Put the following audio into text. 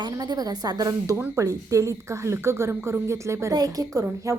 पॅनमध्ये बघा साधारण 2 पळी तेल इतकं हलकं गरम करून घेतलंय बरं. एक एक करून ह्या.